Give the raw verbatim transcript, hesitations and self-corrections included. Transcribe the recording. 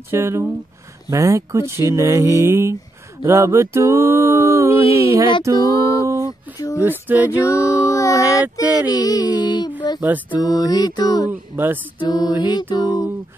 चलूं मैं कुछ नहीं, रब तू ही है तू, जुस्तजू है तेरी, बस तू ही तू, बस तू ही तू।